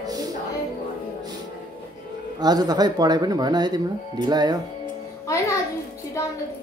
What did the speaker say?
आज त खै पढाइ पनि भएन है तिम्रो, ढिला आयो। होइन, आज छिटो आउँदै।